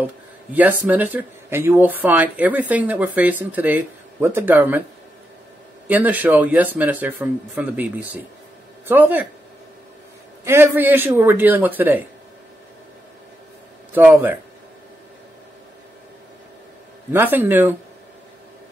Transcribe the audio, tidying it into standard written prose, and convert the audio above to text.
Yes Minister, and you will find everything that we're facing today with the government in the show Yes Minister from the BBC. It's all there. Every issue we're dealing with today. It's all there. Nothing new.